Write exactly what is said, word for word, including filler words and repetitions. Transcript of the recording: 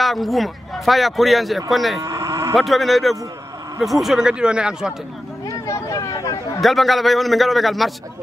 Nguuma faya Koriyanse e Konne en wattoɓe nayi ɓe fou, ɓe fou soɓe gaddi ɗo nayi an sotte galba ngal way hono ɓe gaɗoɓe ngal marché.